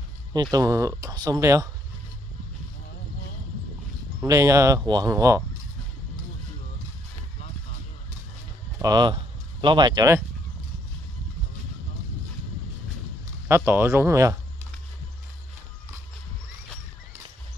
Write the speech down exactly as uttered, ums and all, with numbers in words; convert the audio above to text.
Ni tụi xong đeo. Đây nha, hoàng hả? Ờ, lo bài chỗ này. Nó tỏ rung rồi à.